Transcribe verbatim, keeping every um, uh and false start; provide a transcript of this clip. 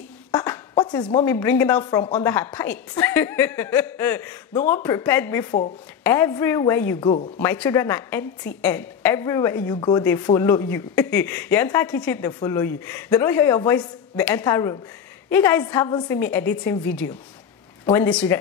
Ah, what is mommy bringing out from under her pint? No one prepared me for. Everywhere you go, my children are M T N. Everywhere you go, they follow you. You enter kitchen, they follow you. They don't hear your voice, they enter room. You guys haven't seen me editing video when these children